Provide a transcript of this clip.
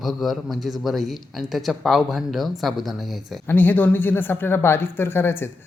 भगर म्हणजेच वरई आणि त्याच्या पाव भांडं साबुदाणा घ्यायचा आहे. आणि हे दोन्ही जिन्नस आपल्याला बारीक तर करायचे आहेत.